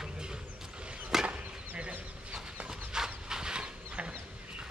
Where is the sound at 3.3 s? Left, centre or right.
Centre.